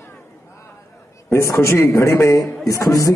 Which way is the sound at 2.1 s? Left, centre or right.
Left.